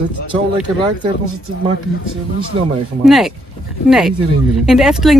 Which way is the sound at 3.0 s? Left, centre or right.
Centre.